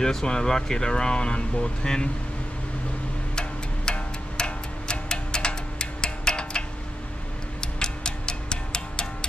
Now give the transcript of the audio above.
Just want to lock it around on both ends.